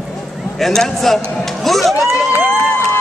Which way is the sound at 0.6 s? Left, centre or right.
Centre.